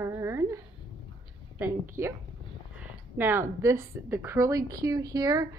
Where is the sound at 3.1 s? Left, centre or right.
Centre.